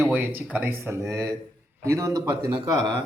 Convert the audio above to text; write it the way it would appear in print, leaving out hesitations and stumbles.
NaOH கரைசல். இது வந்து பார்த்தீங்கன்னாக்கா.